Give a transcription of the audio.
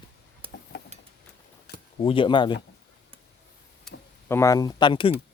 โหเยอะมากเลย ประมาณตันครึ่ง